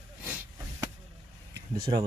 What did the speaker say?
दूसरा।